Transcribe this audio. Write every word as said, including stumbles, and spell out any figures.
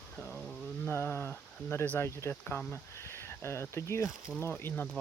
е, на, нарізають рядками, е, тоді воно і на два.